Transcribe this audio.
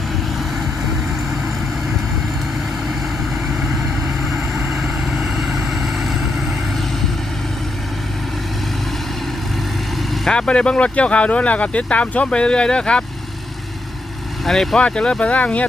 ครับไม่ได้เบิ่งรถเกี่ยวข่าวโดนแล้วก็ติดตามชมไปเรื่อยๆเด้อครับ อันนี้พ่อเจะเริ่มพลังเฮีย